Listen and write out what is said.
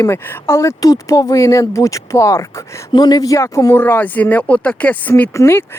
Але тут повинен бути парк. Ну ні в якому разі не отаке смітник.